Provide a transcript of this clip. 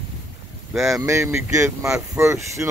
that made me get my first,